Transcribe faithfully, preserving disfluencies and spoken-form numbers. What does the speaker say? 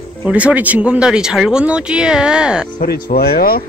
우리 설이 징검다리 잘 건너지. 설이 좋아요?